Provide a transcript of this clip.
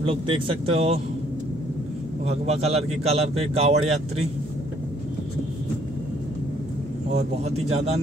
लोग देख सकते हो भगवा कलर की कलर पे कांवड़ यात्री, और बहुत ही ज़्यादा।